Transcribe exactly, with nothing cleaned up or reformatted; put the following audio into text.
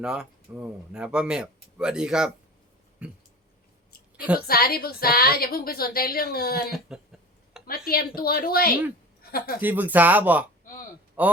เนาะโอ้นะป้าแม่สวัสดีครับ ที่ปรึกษาที่ปรึกษาอย่าเพิ่งไปสนใจเรื่องเงิน มาเตรียมตัวด้วย ที่ปรึกษาบ่ อืม